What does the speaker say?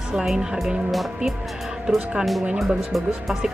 Selain harganya worth it, terus kandungannya bagus-bagus, pasti.